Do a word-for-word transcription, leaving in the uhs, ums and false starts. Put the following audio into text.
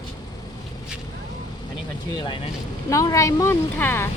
อันนี้มันชื่ออะไรนะเนี่ย น้องไรมอนค่ะ